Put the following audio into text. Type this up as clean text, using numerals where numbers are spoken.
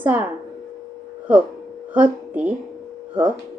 Sa. H. हत्ती. ह.